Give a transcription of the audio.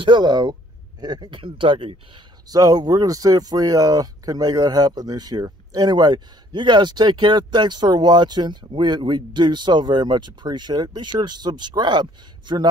Here in Kentucky. So we're going to see if we can make that happen this year. Anyway, you guys take care. Thanks for watching. We do so very much appreciate it. Be sure to subscribe if you're not.